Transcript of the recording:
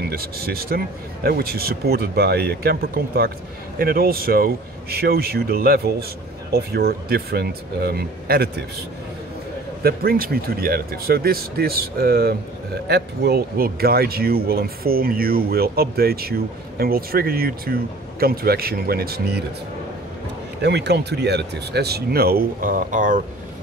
This system, which is supported by CamperContact, and it also shows you the levels of your different additives. That brings me to the additives. So this app will guide you, will inform you, will update you, and will trigger you to come to action when it's needed. Then we come to the additives. As you know, our